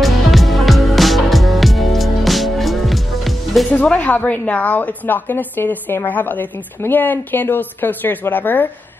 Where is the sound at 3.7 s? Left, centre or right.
Left.